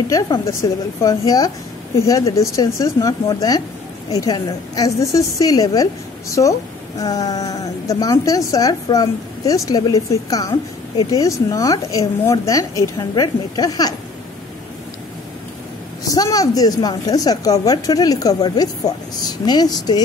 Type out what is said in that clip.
From the sea level. For here to here the distance is not more than 800. As this is sea level, so the mountains are from this level, if we count, it is not a more than 800 meter high. Some of these mountains are covered, totally covered with forest. Next.